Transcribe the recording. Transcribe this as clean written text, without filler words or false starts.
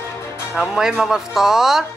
المهم هو الفطور.